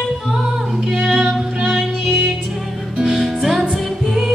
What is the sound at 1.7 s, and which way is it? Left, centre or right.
Music, centre.